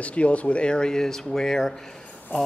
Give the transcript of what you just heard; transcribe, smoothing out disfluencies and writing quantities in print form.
This deals with areas where